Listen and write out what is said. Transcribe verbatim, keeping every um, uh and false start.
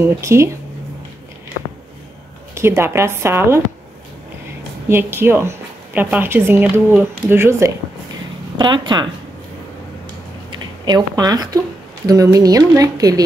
Aqui, que dá pra sala. E aqui, ó, pra partezinha do, do José. Pra cá é o quarto do meu menino, né? Que ele